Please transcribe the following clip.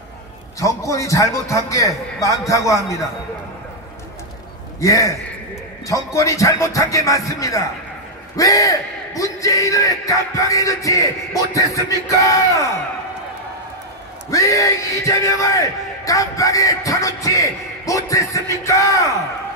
정권이 잘못한 게 많다고 합니다. 예, 정권이 잘못한 게 많습니다. 왜 문재인을 깜빵에 넣지 못했습니까? 왜 이재명을 깜빵에 쳐놓지 못했습니까?